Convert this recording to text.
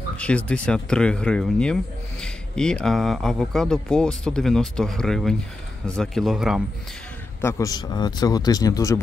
63 гривні. І авокадо по 190 гривень за кілограм. Також цього тижня дуже